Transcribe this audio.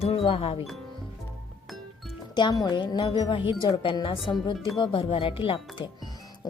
धूळ वाहावी. त्यामुळे नवविवाहित जोडप्यांना समृद्धी व भरभराटी लाभते.